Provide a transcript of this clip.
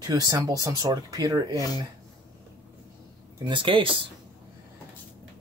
To assemble some sort of computer in this case.